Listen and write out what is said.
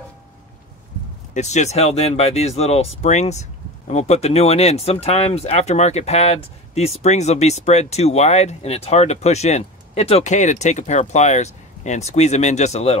It's just held in by these little springs, and we'll put the new one in. Sometimes aftermarket pads, these springs will be spread too wide and it's hard to push in. It's okay to take a pair of pliers and squeeze them in just a little.